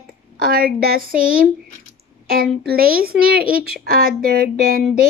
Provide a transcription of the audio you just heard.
Are the same and placed near each other, then they